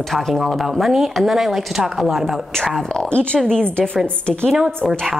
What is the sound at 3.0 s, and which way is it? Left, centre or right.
Speech, centre.